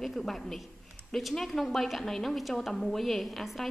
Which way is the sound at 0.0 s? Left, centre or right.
Centre.